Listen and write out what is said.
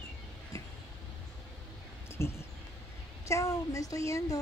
Chao, me estoy yendo.